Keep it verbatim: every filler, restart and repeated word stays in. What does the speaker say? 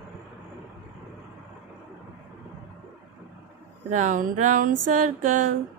Round round circle.